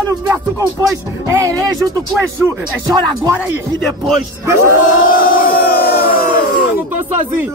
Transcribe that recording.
No verso compôs, é Erê junto com Exu. É chora agora e ri depois. Deixa eu falar, eu não tô sozinho.